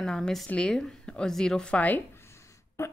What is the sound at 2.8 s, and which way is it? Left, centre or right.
Speech, left.